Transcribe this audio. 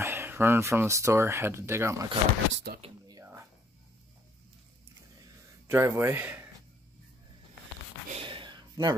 Running from the store, had to dig out my car. I got stuck in the driveway. Never.